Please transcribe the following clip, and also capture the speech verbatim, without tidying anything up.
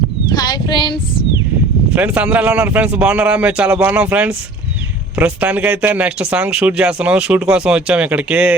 Hi friends. Friends, అందరూ ఎలా ఉన్నారు ఫ్రెండ్స్? బాగున్నారా? మేము చాలా బాగున్నాం ఫ్రెండ్స్. ప్రస్తుతానికైతే next song shoot చేస్తున్నాం. షూట్ కోసం వచ్చాం ఇక్కడికి.